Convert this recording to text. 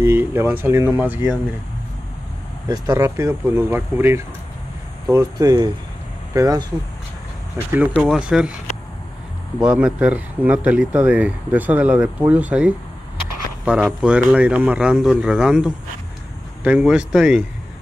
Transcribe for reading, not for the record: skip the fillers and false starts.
Y le van saliendo más guías, miren. Esta rápido pues nos va a cubrir todo este pedazo. Aquí lo que voy a hacer, voy a meter una telita de esa de la de pollos ahí, para poderla ir amarrando, enredando. Tengo esta y